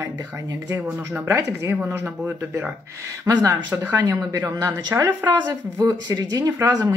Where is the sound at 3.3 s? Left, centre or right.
Right.